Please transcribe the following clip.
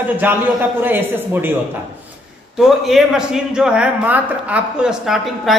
जो जाली होता है पूरा एसएस बॉडी होता है। तो ये मशीन जो है मात्र आपको स्टार्टिंग प्राइस।